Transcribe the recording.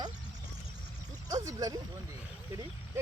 কুত্তা জিবলানি। এডি।